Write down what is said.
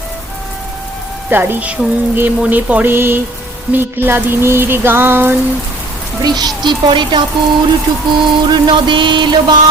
তারই সঙ্গে মনে পড়ে মেঘলা দিনের গান, বৃষ্টি পড়ে টাপুর টুপুর নদে।